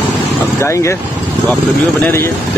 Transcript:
अब जाएंगे तो आप वीडियो बने रहिए।